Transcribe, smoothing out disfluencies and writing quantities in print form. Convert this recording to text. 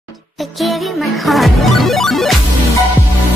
I give you my heart.